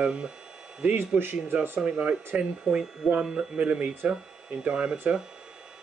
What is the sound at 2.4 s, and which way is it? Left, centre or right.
Speech, centre.